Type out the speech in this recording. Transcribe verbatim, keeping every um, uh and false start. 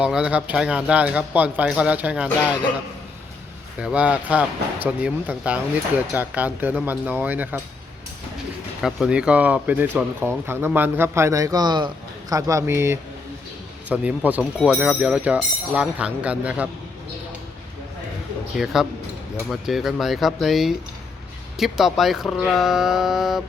องแล้วนะครับ ใช้งานได้นะครับ ป้อนไฟเข้าแล้วใช้งานได้นะครับ แต่ว่าคราบสนิมต่างๆตรงนี้เกิดจากการเติมน้ำมันน้อยนะครับ ครับตัวนี้ก็เป็นในส่วนของถังน้ำมันครับ ภายในก็คาดว่ามี สนิมพอสมควรนะครับ เดี๋ยวเราจะล้างถังกันนะครับ โอเคครับ เดี๋ยวมาเจอกันใหม่ครับใน คลิปต่อไปครับ